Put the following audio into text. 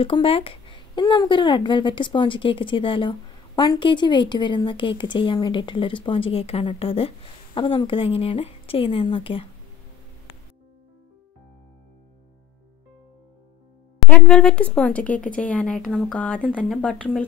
Welcome back. ഇന്ന് നമുക്കൊരു red velvet sponge cake ചെയ്താലോ? 1 kg wait വരുന്ന കേക്ക് ചെയ്യാൻ വേണ്ടിയിട്ടുള്ളൊരു സ്പോഞ്ച് കേക്കാണ് കേട്ടോ അത്. അപ്പോൾ നമുക്കിത് എങ്ങനെയാണ് ചെയ്യുന്നതെന്ന് നോക്കിയാൽ. Red velvet sponge cake ചെയ്യാനായിട്ട് നമുക്ക് ആദ്യം തന്നെ ബട്ടർ മിൽക്ക്